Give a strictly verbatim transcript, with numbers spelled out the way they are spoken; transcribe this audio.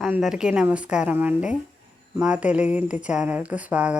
అందరికీ నమస్కారం అండి. మా తెలుగింటి ఛానల్కు స్వాగతం.